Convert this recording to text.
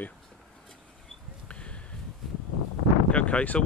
Okay, so